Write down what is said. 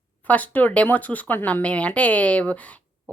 First demo చూసుకుంటున్నాం మేమే. అంటే.